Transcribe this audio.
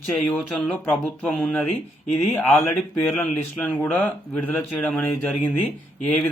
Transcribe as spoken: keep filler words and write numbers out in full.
ఇచ్చే యోచనలో ప్రభుత్వం ఉన్నది. ఇది ఆల్రెడీ పేర్లను, లిస్టులను కూడా విడుదల చేయడం అనేది జరిగింది. ఏ.